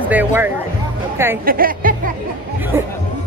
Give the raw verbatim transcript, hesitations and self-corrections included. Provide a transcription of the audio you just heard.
That word, okay?